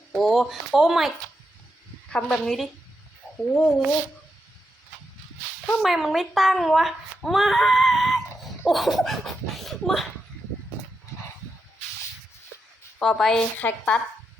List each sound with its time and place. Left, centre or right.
0.1 s speech: centre
2.0 s speech: centre
5.8 s speech: centre
13.0 s speech: centre
13.6 s a woman's voice: centre